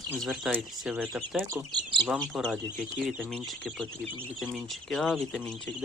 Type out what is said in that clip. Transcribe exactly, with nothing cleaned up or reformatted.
Звертайтеся в ветаптеку, вам порадять, які вітамінчики потрібні. Вітамінчики А, вітамінчик Д.